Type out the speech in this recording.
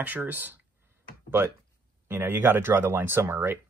But, you know, you got to draw the line somewhere, right?